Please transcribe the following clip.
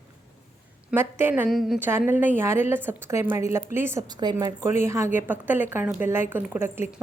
ಮತ್ತು ನನ್ನ ಚಾನಲ್ನ ಯಾರೆಲ್ಲ ಸಬ್ಸ್ಕ್ರೈಬ್ ಮಾಡಿಲ್ಲ, ಪ್ಲೀಸ್ ಸಬ್ಸ್ಕ್ರೈಬ್ ಮಾಡ್ಕೊಳ್ಳಿ. ಹಾಗೆ ಪಕ್ಕದಲ್ಲೇ ಕಾಣೋ ಬೆಲ್ಲೈಕನ್ ಕೂಡ ಕ್ಲಿಕ್.